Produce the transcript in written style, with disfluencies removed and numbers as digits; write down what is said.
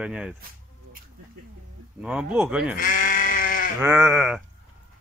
Гоняет. Ну, она блох гоняет.